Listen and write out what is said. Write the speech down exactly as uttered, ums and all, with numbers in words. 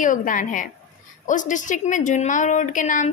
योगदान है। उस डिस्ट्रिक्ट में जुनमाओ रोड के नाम।